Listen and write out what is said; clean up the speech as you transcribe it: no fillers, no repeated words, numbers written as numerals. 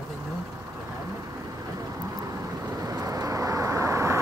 Are they known to have? I don't know.